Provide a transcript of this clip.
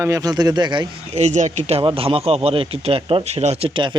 আমি আপনাদেরকে দেখাই, এই যে একটি ট্যাপার ধামাকা অফারের একটি ট্র্যাক্টর, সেটা হচ্ছে ট্যাপে।